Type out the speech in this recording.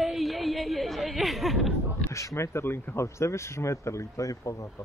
Je. Šmeterling, ali šta je više šmeterling, to mi je poznato.